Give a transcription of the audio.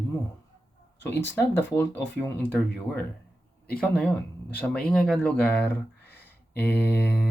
Mo. So, it's not the fault of yung interviewer. Ikaw na yon. Sa maingay kang lugar, eh,